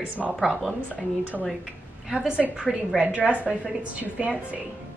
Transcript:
Small problems. I need to like, I have this like pretty red dress, but I feel like it's too fancy.